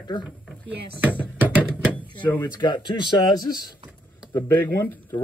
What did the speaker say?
Yes. So it's got two sizes. The big one, the